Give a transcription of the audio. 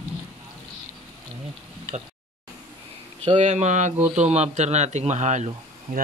So yan mga gutom, after nating mahalo.